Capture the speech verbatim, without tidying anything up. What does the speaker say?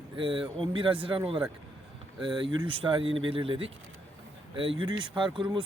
on bir Haziran olarak yürüyüş tarihini belirledik. Yürüyüş parkurumuz